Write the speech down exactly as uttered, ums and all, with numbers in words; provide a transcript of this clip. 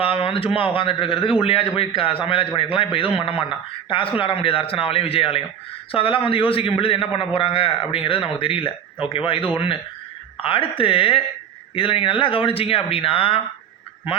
அவன் வந்து சும்மா உட்காந்துட்டு இருக்கிறதுக்கு உள்ளேயாச்சும் போய் க சமையலாச்சும் பண்ணியிருக்கலாம். இப்போ எதுவும் பண்ண மாட்டான். டாஸ்க்கும் விளாட முடியாது அர்ச்சனாவாலையும் விஜயாலையும். ஸோ அதெல்லாம் வந்து யோசிக்கும் பொழுது என்ன பண்ண போகிறாங்க அப்படிங்கிறது நமக்கு தெரியல. ஓகேவா? இது ஒன்று. அடுத்து இதில் நீங்கள் நல்லா கவனிச்சிங்க அப்படின்னா.